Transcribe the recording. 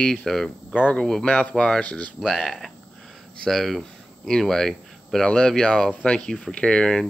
Teeth or gargle with mouthwash or just blah. So anyway, but I love y'all. Thank you for caring.